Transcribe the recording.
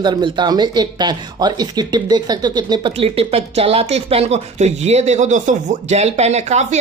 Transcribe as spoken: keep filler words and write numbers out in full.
अंदर मिलता है हमें एक पेन और इसकी टिप देख सकते हो कितनी पतली टिप है। चलाते इस पेन को तो ये देखो दोस्तों जेल पेन है, काफी।